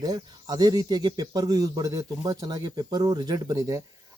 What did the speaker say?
ಅದೇ ರೀತಿಯಾಗಿ ಪೆಪ್ಪರ್ಗೂ ಯೂಸ್ ಮಾಡಿದೆ, ತುಂಬ ಚೆನ್ನಾಗಿ ಪೆಪ್ಪರು ರಿಸಲ್ಟ್ ಬಂದಿದೆ.